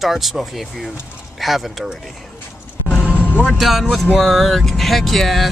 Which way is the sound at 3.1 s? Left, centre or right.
Left.